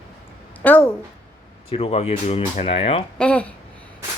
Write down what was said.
어우. 뒤로 가기 누르면 되나요? 네.